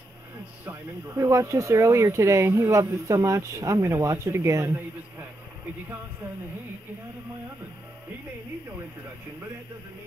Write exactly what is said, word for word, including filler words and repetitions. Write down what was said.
Simon Ground. We watched this earlier today and he loved it so much. I'm going to watch it again. If you can't stand the heat, get out of my oven. He may need no introduction, but that doesn't mean